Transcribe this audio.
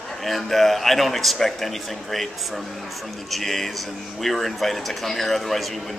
And I don't expect anything great from the GAs, and we were invited to come here, otherwise we wouldn't.